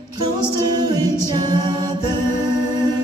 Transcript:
Close to each other.